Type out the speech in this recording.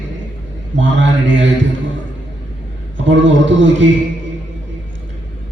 മാറാനിടയായി തീർന്നത്. അപ്പോൾ ഒന്ന് ഓർത്തു നോക്കി.